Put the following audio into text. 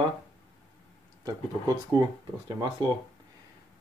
Takúto kocku, proste maslo.